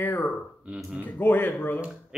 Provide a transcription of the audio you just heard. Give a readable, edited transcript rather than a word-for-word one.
Error. Mm-hmm. Okay, go ahead, brother.